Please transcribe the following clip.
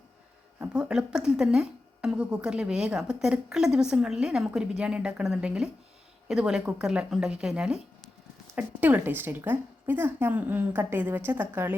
അപ്പോൾ എളുപ്പത്തിൽ തന്നെ നമുക്ക് കുക്കറിൽ വേഗം, അപ്പോൾ തിരക്കുള്ള ദിവസങ്ങളിൽ നമുക്കൊരു ബിരിയാണി ഉണ്ടാക്കണമെന്നുണ്ടെങ്കിൽ ഇതുപോലെ കുക്കറിൽ ഉണ്ടാക്കി കഴിഞ്ഞാൽ അടിപൊളി ടേസ്റ്റ് ആയിരിക്കും. അപ്പോൾ ഇത് ഞാൻ കട്ട് ചെയ്ത് വെച്ച തക്കാളി.